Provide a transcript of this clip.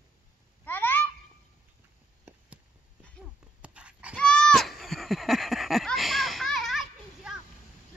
Ready? Go! Look how high I can jump.